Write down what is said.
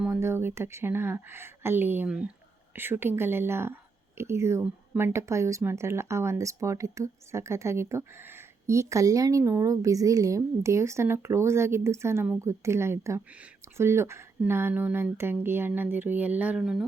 ಮುಂದೆ ಹೋಗಿದ ತಕ್ಷಣ ಅಲ್ಲಿ ಶೂಟಿಂಗಲ್ಲೆಲ್ಲ ಇದು ಮಂಟಪ ಯೂಸ್ ಮಾಡ್ತಾರಲ್ಲ, ಆ ಒಂದು ಸ್ಪಾಟ್ ಇತ್ತು, ಸಖತ್ತಾಗಿತ್ತು. ಈ ಕಲ್ಯಾಣಿ ನೋಡೋ ಬ್ಯುಸಿಲಿ ದೇವಸ್ಥಾನ ಕ್ಲೋಸ್ ಆಗಿದ್ದು ಸಹ ನಮಗೆ ಗೊತ್ತಿಲ್ಲ ಆಯಿತಾ. ಫುಲ್ಲು ನಾನು, ನನ್ನ ತಂಗಿ, ಅಣ್ಣಂದಿರು ಎಲ್ಲರೂ.